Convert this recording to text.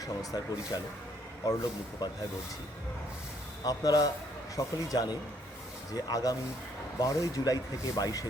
সংস্থার পরিচালক অর্ণব মুখোপাধ্যায় বলছি। আপনারা সকলেই জানেন যে আগামী 12ই জুলাই থেকে 22শে